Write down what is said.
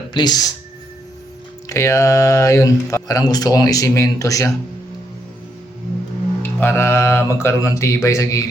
Please. Kaya yun, parang gusto kong isimento siya para magkaroon ng tibay sa gilid.